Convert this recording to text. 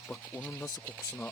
Bak onun nasıl kokusunu.